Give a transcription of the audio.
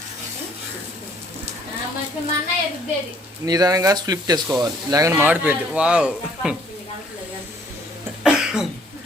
నిదానంగా ఫ్లిప్ చేసుకోవాలి, లేకుంటే మాడిపోయింది. వావ్.